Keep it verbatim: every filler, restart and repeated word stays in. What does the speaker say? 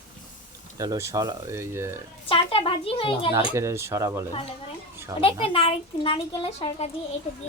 এটা হলো সরা, এই যে চালটা ভাজি হয়ে গেলে নারকেলের সরা বলে। ভালো করে ওটা একটা সরা না? নারিকেলের সরকা দিয়ে এটা দিয়ে।